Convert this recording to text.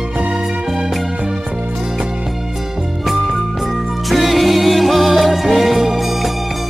Dream on, dream.